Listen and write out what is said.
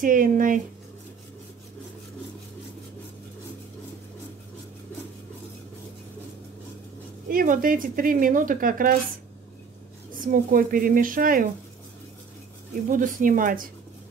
Просеянной. И вот эти 3 минуты как раз с мукой перемешаю и буду снимать.